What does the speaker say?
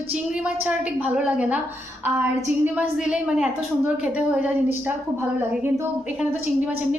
চিংড়ি মাছ ছাড়া ঠিক ভালো লাগে না, আর চিংড়ি মাছ দিলেই মানে এত সুন্দর খেতে হয়ে যায় জিনিসটা, খুব ভালো লাগে। কিন্তু এখানে তো চিংড়ি মাছ এমনি।